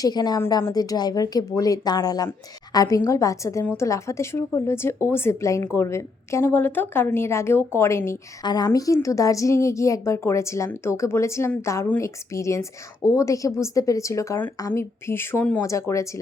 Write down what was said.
সেখানে আমরা আমাদের ড্রাইভারকে বলে দাঁড়ালাম। আর পিঙ্গল বাচ্চাদের মতো লাফাতে শুরু করলো যে ও জিপলাইন করবে। কেন বলো তো? কারণ এর আগে ও করেনি। আর আমি কিন্তু দার্জিলিংয়ে গিয়ে একবার করেছিলাম, তো ওকে বলেছিলাম দারুণ এক্সপিরিয়েন্স। ও দেখে বুঝতে পেরেছিল, কারণ আমি ভীষণ মজা করেছিলাম।